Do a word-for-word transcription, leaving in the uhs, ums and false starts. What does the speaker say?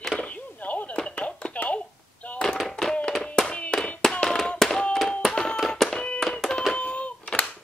Did you know that the notes go do, re, mi, fa, sol, la, si, do?